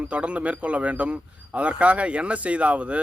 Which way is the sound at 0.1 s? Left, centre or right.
Right.